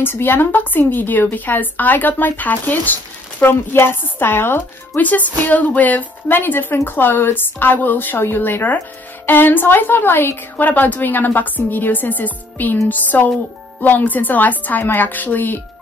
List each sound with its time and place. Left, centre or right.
0.0 s a woman's voice: left